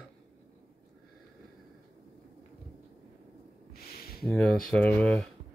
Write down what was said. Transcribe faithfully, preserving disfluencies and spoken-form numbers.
Yeah, so uh,